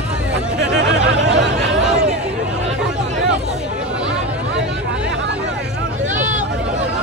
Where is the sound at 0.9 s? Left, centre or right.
Right.